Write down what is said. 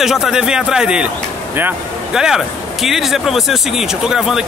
TJD vem atrás dele, né? Galera, queria dizer pra vocês o seguinte, eu tô gravando aqui.